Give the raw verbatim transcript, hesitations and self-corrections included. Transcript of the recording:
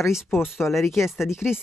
Risposto alla richiesta di Cristina.